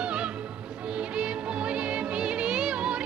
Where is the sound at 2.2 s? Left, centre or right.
Centre.